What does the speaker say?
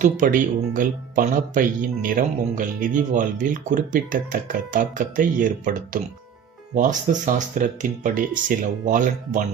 வாஸ்துப்படி உங்கள் பணப்பையின் நிறம் உங்கள் நிதி வாழ்வில் குறிப்பிடத்தக்க தாக்கத்தை ஏற்படுத்தும். வாஸ்து சாஸ்திரத்தின்படி சில வாலெட்.